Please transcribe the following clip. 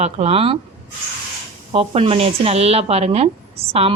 பார்க்கலாம். ஓப்பன் பண்ணியாச்சு. நல்லா பாருங்கள்.